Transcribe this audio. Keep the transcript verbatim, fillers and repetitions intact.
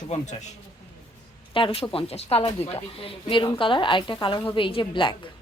পঞ্চাশ। তেরোশো পঞ্চাশ। কালার দুইটা, মেরুন কালার, আরেকটা কালার হবে এই যে ব্ল্যাক।